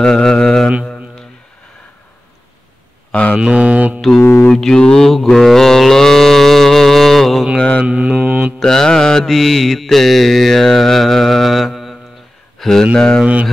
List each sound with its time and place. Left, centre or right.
0.0 s mantra: centre
3.3 s speech: right
4.2 s mantra: left
4.6 s mantra: centre
5.1 s livestock: centre
7.5 s mantra: centre
7.8 s mantra: right
8.5 s mantra: centre
9.2 s mantra: centre
12.5 s a sound: centre
12.9 s mantra: centre
13.2 s speech: right